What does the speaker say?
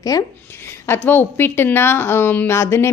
ಅಥವಾ ಉಪ್ಪಿಟ್ಟನ್ನು ಅದನ್ನೇ.